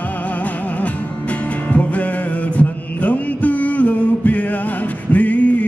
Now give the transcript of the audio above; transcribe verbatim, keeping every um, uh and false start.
Khawvel chhandamtu lo pian ni.